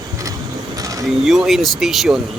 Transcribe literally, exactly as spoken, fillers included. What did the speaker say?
Yung U N Station.